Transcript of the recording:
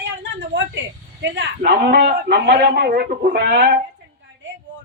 அந்த ஓட்டு தெரியுதா? நம்மதாம்மா ஓட்டு போடுறேன். Ration card.